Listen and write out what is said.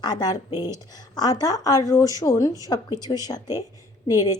আদার paste. আদা আর রসুন সব কিছুর সাথে নেড়ে।